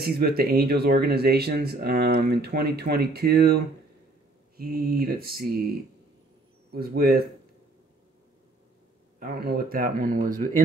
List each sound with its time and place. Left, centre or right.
0.0 s speech: right
6.7 s speech: right
9.2 s speech: right